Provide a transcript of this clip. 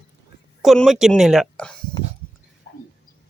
ก่นมากินนี่แหละ